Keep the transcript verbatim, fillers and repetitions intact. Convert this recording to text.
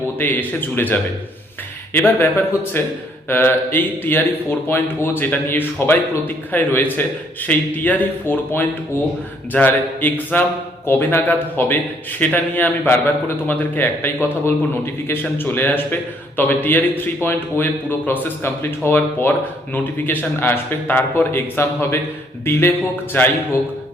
ওতে এসে জুড়ে যাবে। এবার ব্যাপার হচ্ছে, এই TRE four point ও যেটা নিয়ে সবাই প্রতীক্ষায় রয়েছে, সেই TRE four point ও যার এক্সাম কবে নাগাদ হবে, সেটা নিয়ে আমি বারবার করে তোমাদেরকে একটাই কথা বলবো, নোটিফিকেশন চলে আসবে। তবে TRE three point ও এর পুরো প্রসেস কমপ্লিট হওয়ার পর নোটিফিকেশন আসবে, তারপর এক্সাম হবে। ডিলে হোক যাই হোক।